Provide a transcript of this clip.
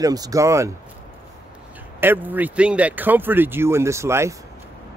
Items gone. Everything that comforted you in this life.